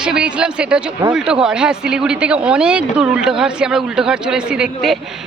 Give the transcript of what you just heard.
বেরিয়েছিলাম সেটা হচ্ছে উল্টো ঘর। হ্যাঁ, শিলিগুড়ি থেকে অনেক দূর উল্টো ঘর, সে আমরা উল্টো ঘর চলে এসেছি দেখতে।